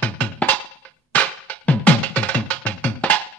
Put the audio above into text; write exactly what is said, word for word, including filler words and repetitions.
(no speech)